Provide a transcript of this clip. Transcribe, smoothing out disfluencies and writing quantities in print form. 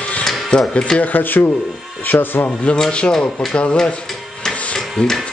Так, это я хочу сейчас вам для начала показать.